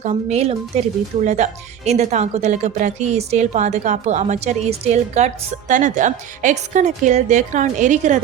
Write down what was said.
மேலும் தெரிவித்துள்ளது. இந்த தாக்குதலுக்கு பிறகு இஸ்ரேல் பாதுகாப்பு அமைச்சர் இஸ்ரேல் கட்ஸ் தனது எக்ஸ் கணக்கில் தெஹ்ரான் எரிகிறது.